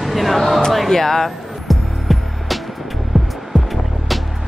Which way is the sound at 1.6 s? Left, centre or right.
Centre.